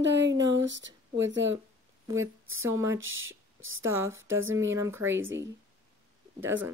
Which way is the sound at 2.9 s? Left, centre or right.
Right.